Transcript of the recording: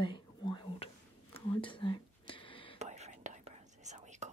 Wild, I like to say. Boyfriend eyebrows, is that what you call